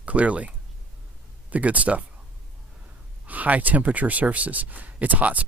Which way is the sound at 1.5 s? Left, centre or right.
Right.